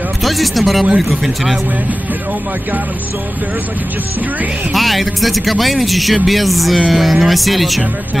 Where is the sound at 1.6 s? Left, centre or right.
Right.